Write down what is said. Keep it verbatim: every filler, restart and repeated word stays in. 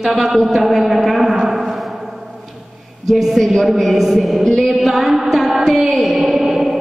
Estaba acostada en la cama y el Señor me dice: levántate.